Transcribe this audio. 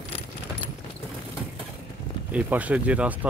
এই পাশের যে রাস্তা।